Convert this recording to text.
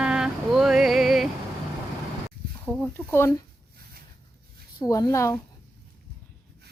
โอ้ย โหทุกคน สวนเรา